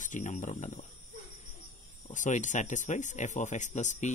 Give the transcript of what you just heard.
Positive number ഉണ്ടെന്ന് പറയും. So it satisfies f of x plus p.